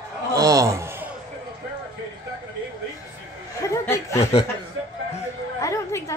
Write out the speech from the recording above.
Oh. I don't think.